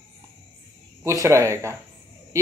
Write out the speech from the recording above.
कुछ रहेगा।